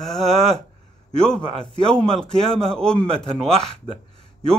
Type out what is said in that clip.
يبعث يوم القيامة أمة واحدة.